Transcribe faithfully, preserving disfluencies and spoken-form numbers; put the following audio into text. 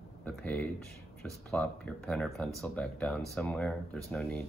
the page, just plop your pen or pencil back down somewhere. There's no need.